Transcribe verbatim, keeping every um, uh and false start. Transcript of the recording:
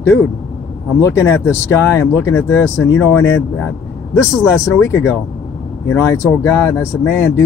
Dude, I'm looking at the sky, I'm looking at this, and you know, and it, I, this is less than a week ago. You know, I told God, and I said, man, dude,